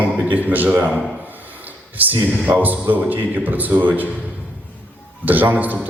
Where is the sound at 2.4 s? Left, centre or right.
Right.